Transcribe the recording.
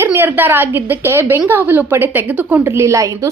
ನಿರ್ಧಾರ ಆಗಿದ್ದಕ್ಕೆ ಬೆಂಗಾವಲು ಪಡೆ ತೆಗೆದುಕೊಂಡಿರಲಿಲ್ಲ ಎಂದು.